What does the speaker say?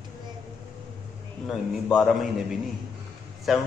नहीं, 12 महीने भी नहीं।